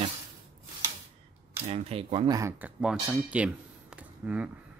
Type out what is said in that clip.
Hàng thì vẫn là hàng carbon sắn chìm.